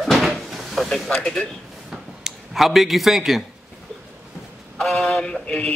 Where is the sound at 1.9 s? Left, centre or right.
Centre.